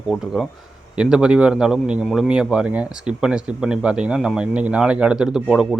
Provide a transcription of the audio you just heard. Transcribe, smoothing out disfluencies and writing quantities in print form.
போட்டிருக்கிறோம். எந்த பதிவாக இருந்தாலும் நீங்கள் முழுமையாக பாருங்கள். ஸ்கிப் பண்ணி ஸ்கிப் பண்ணி பார்த்தீங்கன்னா நம்ம இன்றைக்கி நாளைக்கு அடுத்தடுத்து போடக்கூடிய.